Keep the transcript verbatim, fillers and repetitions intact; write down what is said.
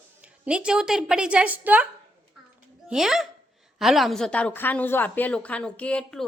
નીચે ઉતરી પડી જઈશ તો. હે, હાલો, આમ જો તારું ખાનું જો, આ પેલું ખાનું કેટલું.